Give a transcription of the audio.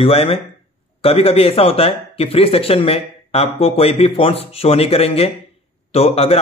UI में। कभी कभी ऐसा होता है कि फ्री सेक्शन में आपको कोई भी फॉन्ट्स शो नहीं करेंगे, तो अगर